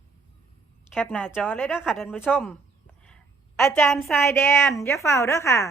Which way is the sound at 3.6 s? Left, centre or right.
Centre.